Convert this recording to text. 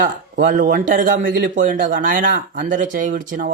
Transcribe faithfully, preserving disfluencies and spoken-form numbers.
వాళ్ళు ఒంటరిగా మిగిలిపోయి ఉండగా నాయన, అందరూ చేయి విడిచిన.